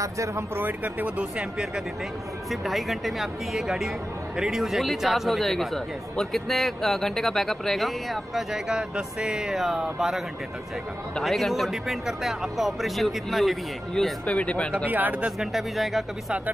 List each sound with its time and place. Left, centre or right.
0.0 s speech: right
0.6 s speech: right
1.0 s speech: centre
2.5 s speech: centre
11.2 s speech: centre
14.2 s speech: centre
14.9 s speech: right
15.3 s speech: centre